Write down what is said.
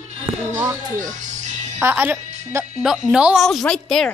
You walked here. I don't. No, I was right there.